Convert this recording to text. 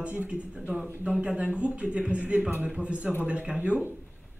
Qui était dans le cadre d'un groupe qui était présidé par le professeur Robert Cario.